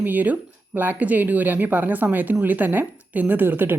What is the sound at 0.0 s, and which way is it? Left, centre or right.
A woman's voice, right.